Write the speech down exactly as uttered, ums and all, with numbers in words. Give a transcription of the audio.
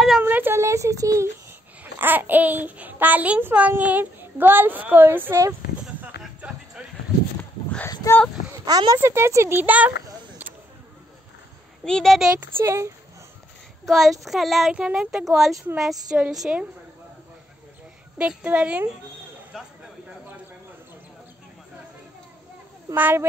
আমরা চলে এসেছি আর এই কালিম্পংয়ের গলফ কোর্সে। তো আমার সাথে আছে দিদা, দিদা দেখছে গলফ খেলা। এখানে একটা গলফ ম্যাচ চলছে, দেখতে পারেন। মারবে।